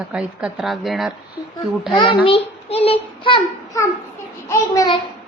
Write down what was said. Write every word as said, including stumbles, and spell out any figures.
सकाळी इतका त्रास देणार की उठायला ना. मी मी थांब थांब, एक मिनिट.